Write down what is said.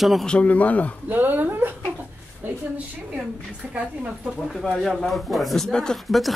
שאנחנו עכשיו למעלה. לא, לא, לא, לא. ראיתי אנשים, הסתכלתי על אז בטח.